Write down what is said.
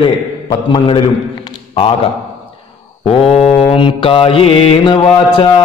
പത്മങ്ങളിലും ആകാം. ഓം കായേന വാചാ.